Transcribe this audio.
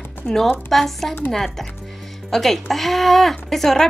No pasa nada. Ok, eso, rápido.